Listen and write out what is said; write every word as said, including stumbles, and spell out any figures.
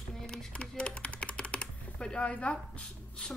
Any of these keys yet, but uh, that's some.